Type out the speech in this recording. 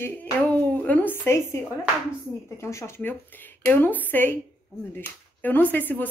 Eu não sei se... Olha a baguncinha que tá aqui, é um short meu. Eu não sei... Oh, meu Deus. Eu não sei se